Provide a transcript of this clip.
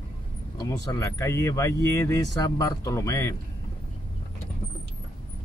Vamos a la calle Valle de San Bartolomé.